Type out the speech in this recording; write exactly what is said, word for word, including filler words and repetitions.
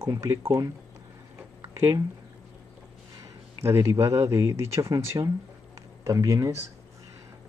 Cumple con que la derivada de dicha función también es.